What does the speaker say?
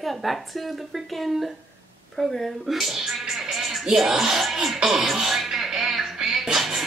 Got back to the freaking program. Yeah.